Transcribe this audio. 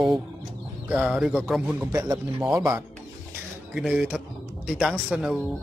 ឬក៏ក្រុមហ៊ុនកំពាក់ Lab Animal បាទគឺនៅទីតាំងស្ថិតនៅ។